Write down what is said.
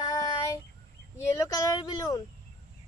Yellow colour balloon.